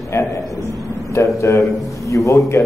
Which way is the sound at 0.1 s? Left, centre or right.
Left.